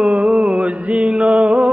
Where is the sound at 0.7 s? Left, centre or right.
Right.